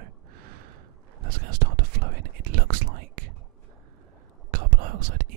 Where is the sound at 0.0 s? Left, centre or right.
Right.